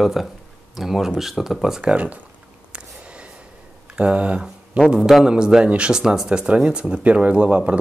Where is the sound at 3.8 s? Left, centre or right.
Centre.